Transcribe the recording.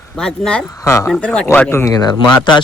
भाजणार, नंतर वाटून घेणार. मग आता.